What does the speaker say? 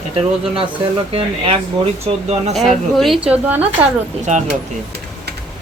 এটার ওজন আছে হলো কেন 1 ভরি 14 আনা 4 এক ভরি 14 আনা 4 রতি। 4 রতি।